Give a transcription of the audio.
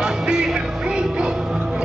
Diese Zukunft.